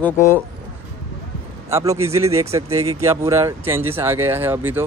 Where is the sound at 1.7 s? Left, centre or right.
Centre.